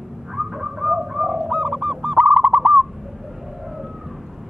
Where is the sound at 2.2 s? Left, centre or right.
Right.